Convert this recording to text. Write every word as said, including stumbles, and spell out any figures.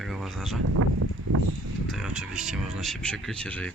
Tego Łazarza. Tutaj oczywiście można się przykryć, jeżeli